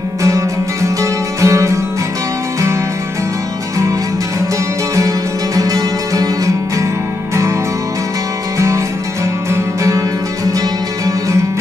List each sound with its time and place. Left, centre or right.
1.4 s music: right
4.9 s music: right
8.5 s music: right